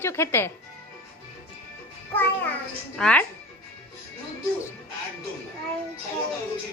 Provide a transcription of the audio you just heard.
খেতে? আর?